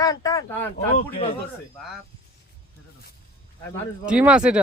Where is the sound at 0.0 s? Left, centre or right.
Centre.